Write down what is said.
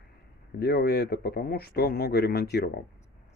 Делал я это потому, что много ремонтировал.